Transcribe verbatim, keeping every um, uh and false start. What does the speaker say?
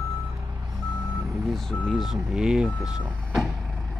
Liso, liso mesmo, pessoal.